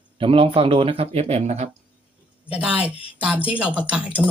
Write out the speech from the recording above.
เดี๋ยวมาลองฟังดูนะครับ FM นะครับ จะได้ตามที่เราประกาศกำหนด